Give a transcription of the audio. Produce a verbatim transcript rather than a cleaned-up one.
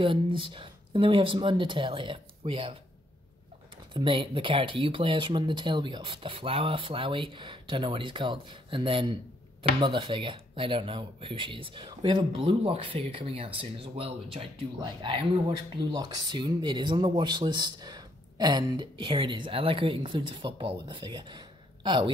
Guns. And then we have some Undertale here. We have the main, the character you play as from Undertale. We got the Flower, Flowey, don't know what he's called. And then the mother figure. I don't know who she is. We have a Blue Lock figure coming out soon as well, which I do like. I am gonna watch Blue Lock soon. It is on the watch list, and here it is. I like how it includes a football with the figure. Uh, we